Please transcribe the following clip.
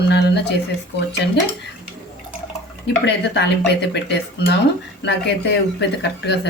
ఉండాలన్నా చేసేసుకోవచ్చండి. ఇప్పుడైతే తాలింపు అయితే పెట్టేసుకుందాము. నాకైతే ఉప్పు అయితే కరెక్ట్గా.